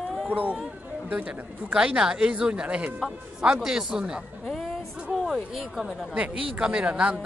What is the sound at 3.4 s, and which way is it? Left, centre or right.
Speech, centre.